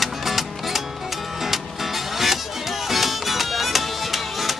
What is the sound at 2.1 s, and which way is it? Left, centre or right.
Music, centre.